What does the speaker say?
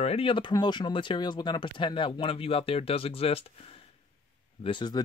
Any other promotional materials, we're going to pretend that one of you out there does exist. This is the